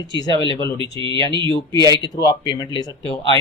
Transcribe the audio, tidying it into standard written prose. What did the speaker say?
चीज़ें अवेलेबल होनी चाहिए, यानी यूपीआई के थ्रू आप पेमेंट ले सकते हो,